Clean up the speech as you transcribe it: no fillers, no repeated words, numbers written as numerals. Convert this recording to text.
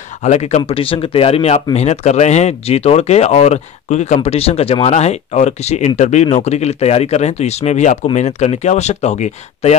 हालांकि कंपटीशन की तैयारी में आप मेहनत कर रहे हैं जी तोड़ के, और क्योंकि कंपटीशन का ज़माना है और किसी इंटरव्यू नौकरी के लिए तैयारी कर रहे हैं तो इसमें भी आपको मेहनत करने की आवश्यकता होगी। तैयारी।